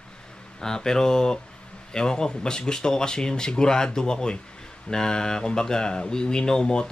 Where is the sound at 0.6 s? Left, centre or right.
Centre.